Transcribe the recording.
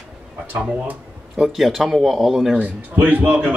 Ottumwa? Oh, yeah, Ottumwa Olonarian. Please welcome.